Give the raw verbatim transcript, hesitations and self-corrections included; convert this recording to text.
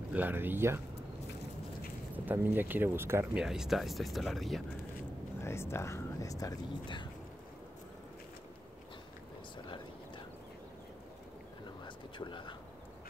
La ardilla. Esta también ya quiere buscar. Mira, ahí está, ahí está, ahí está la ardilla. Ahí está, esta ardillita. Ahí está la ardillita. Mira nomás, qué chulada.